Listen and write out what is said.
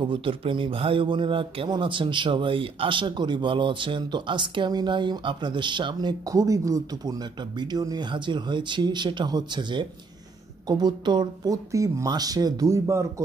কবুতর প্রেমী ভাই ও বোনেরা, কেমন আছেন সবাই? আশা করি ভালো আছেন। তো আজকে আমি নাইম আপনাদের সামনে খুবই গুরুত্বপূর্ণ একটা ভিডিও নিয়ে হাজির হয়েছি। সেটা হচ্ছে যে কবুতর প্রতি মাসে দুইবার।